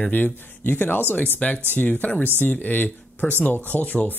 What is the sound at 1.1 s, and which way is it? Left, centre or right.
Speech, left.